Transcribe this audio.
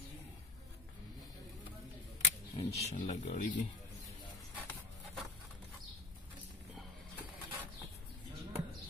इंशाल्लाह गाड़ी भी।